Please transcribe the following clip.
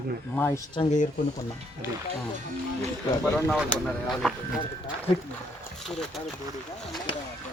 మా ఇష్టంగా ఏరుకొని కొన్నాం. అది.